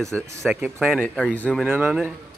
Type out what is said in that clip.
Is the second planet. Are you zooming in on it?